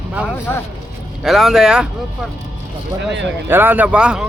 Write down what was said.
ఎలా ఉందయ్యా? ఎలా ఉందబ్బా?